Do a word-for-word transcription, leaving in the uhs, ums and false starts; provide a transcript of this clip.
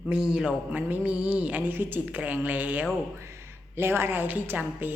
มีหรอกมันไม่มี อันนี้คือจิตแกร่งแล้ว แล้วอะไรที่จำเป็น